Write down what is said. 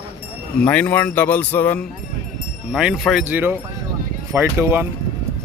9177950521.